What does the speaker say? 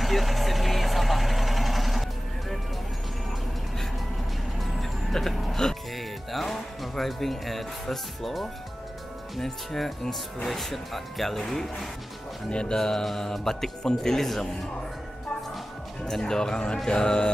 Seni Sabah. Okay, now arriving at first floor, Nature Inspiration Art Gallery. Ini ada batik pointillism dan orang ada.